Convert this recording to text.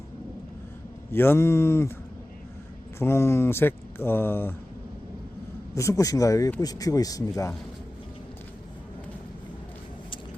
연 분홍색 무슨 꽃인가요? 이 꽃이 피고 있습니다.